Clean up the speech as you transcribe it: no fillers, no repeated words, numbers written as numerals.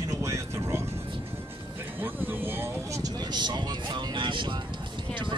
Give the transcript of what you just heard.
Away at the rock. They worked the walls to their solid foundation. To